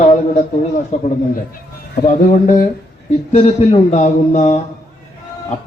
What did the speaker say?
ആളുകളുടെ തൊഴിൽ നഷ്ടപ്പെടുന്നുണ്ട്. അപ്പൊ അതുകൊണ്ട് ഇത്തരത്തിലുണ്ടാകുന്ന.